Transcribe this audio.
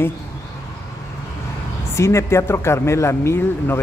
Cine Teatro Carmela, 19.